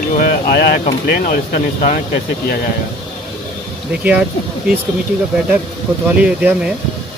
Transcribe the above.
जो है आया है कंप्लेन और इसका निस्तारण कैसे किया जाएगा? देखिए, आज पीस कमेटी का बैठक कोतवाली अयोध्या में।